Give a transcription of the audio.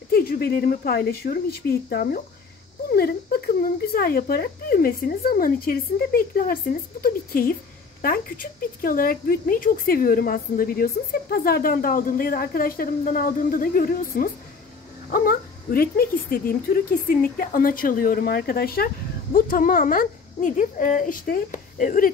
Tecrübelerimi paylaşıyorum. Hiçbir iddiam yok. Bunların bakımını güzel yaparak büyümesini zaman içerisinde beklersiniz. Bu da bir keyif. Ben küçük bitki alarak büyütmeyi çok seviyorum aslında, biliyorsunuz. Hep pazardan da aldığımda ya da arkadaşlarımdan aldığımda da görüyorsunuz. Ama üretmek istediğim türü kesinlikle anaç alıyorum arkadaşlar. Bu tamamen nedir?